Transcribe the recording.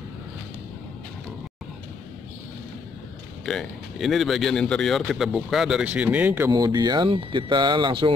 Oke, ini di bagian interior kita buka dari sini, kemudian kita langsung